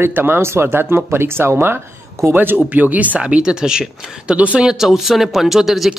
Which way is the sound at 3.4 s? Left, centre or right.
Centre.